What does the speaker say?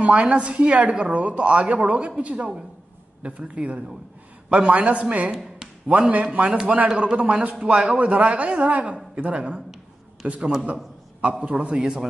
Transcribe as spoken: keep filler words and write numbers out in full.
Minus ही add कर रहे हो तो आगे बढ़ोगे पीछे जाओगे? डेफिनेटली इधर जाओगे। भाई माइनस में वन में minus one add करोगे तो माइनस टू आएगा, वो इधर आएगा या इधर आएगा? इधर आएगा ना। तो इसका मतलब आपको थोड़ा सा ये समझ।